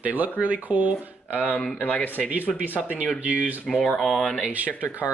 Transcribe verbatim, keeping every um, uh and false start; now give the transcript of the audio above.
They look really cool, um, and like I say, these would be something you would use more on a shifter cart.